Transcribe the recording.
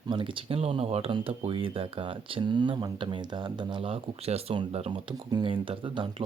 మనకి చికెన్లో ఉన్న వాటర్ అంతా పోయేదాకా చిన్న మంట మీద దాన్ని అలా కుక్ చేస్తూ ఉంటారు. మొత్తం కుకింగ్ అయిన తర్వాత దాంట్లో.